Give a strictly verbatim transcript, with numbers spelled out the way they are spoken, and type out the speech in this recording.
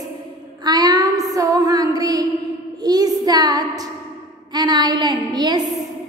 I am so hungry. Is that an island? Yes.